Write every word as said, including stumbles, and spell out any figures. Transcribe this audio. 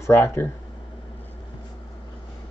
Refractor.